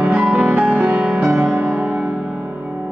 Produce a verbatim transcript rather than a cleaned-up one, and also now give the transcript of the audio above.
(no speech)